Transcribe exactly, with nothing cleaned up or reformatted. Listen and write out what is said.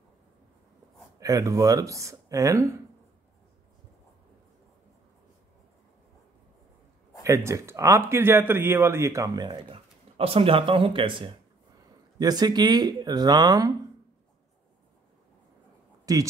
Adverbs and adjective आपके लिए ज्यादातर ये वाला ये काम में आएगा। अब समझाता हूं कैसे। जैसे कि राम टीचर।